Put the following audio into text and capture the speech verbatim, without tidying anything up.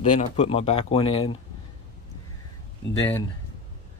Then I put my back one in. Then